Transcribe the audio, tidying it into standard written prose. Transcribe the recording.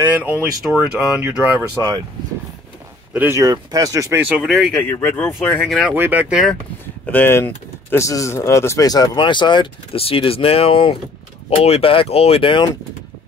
And only storage on your driver's side. That is your passenger space over there. You got your red road flare hanging out way back there. And then this is the space I have on my side. The seat is now all the way back, all the way down.